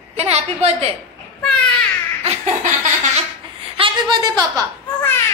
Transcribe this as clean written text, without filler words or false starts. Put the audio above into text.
Happy birthday. Happy birthday, Papa.